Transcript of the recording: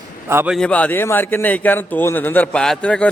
അപ്പൊ ഇനിയിപ്പോ അതേ മാർക്ക് തന്നെ ആയിക്കാരൻ തോന്നുന്നത്. എന്താ പാലത്തിനൊക്കെ.